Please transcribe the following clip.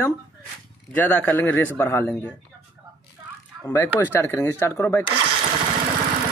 हम ज़्यादा कर लेंगे, रेस बढ़ा लेंगे। हम बाइक को स्टार्ट करेंगे, स्टार्ट करो बाइक को।